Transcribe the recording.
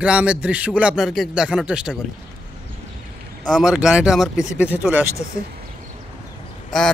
গ্রামের দৃশ্যগুলো আপনাদেরকে দেখানোর চেষ্টা করি। আমার গাড়িটা আমার পিছে পিছে চলে আসতেছে। আর